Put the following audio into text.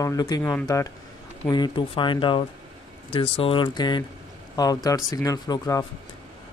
Looking on that, we need to find out this overall gain of that signal flow graph.